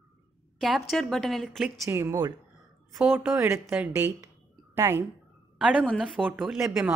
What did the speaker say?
Capture ബട്ടണിൽ click ചെയ്യുമ്പോൾ photo എടുത്ത ഡേറ്റ്, ടൈം അടങ്ങുന്ന ഫോട്ടോ ലഭ്യമാകും.